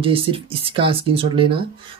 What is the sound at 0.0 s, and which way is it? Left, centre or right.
Speech, centre.